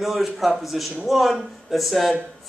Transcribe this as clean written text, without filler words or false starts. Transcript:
Miller's Proposition 1 that said